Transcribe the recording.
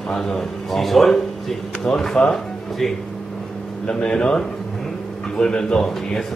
Mayor. Sí, sol, sí. Sol, fa, Sí. La menor y vuelve el do. Y eso.